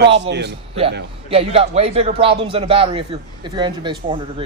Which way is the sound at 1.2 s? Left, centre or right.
Centre.